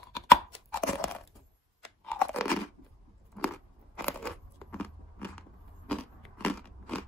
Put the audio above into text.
(no speech)